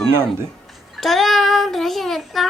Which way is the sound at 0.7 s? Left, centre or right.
Centre.